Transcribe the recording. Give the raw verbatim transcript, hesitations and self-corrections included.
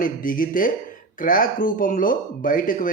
దిగితే క్రాక్ రూపంలో బయటకు.